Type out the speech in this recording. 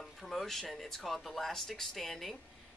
promotion. It's called The Lastic Standing.